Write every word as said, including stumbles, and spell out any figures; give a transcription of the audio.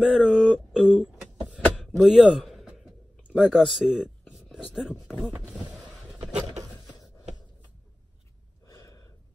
Metal. Ooh. But yeah, like I said, is that a bump?